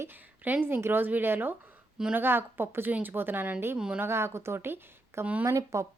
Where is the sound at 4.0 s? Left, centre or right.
Right.